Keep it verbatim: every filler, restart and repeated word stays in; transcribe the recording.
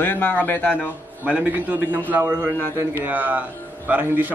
So yun mga kabeta, no? Malamig yung tubig ng flower horn natin kaya para hindi siya